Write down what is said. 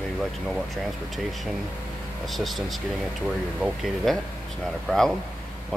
Maybe you'd like to know about transportation assistance getting it to where you're located at. It's not a problem.